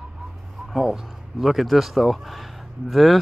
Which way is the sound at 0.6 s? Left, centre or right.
Centre.